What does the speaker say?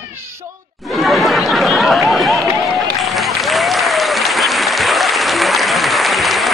Show.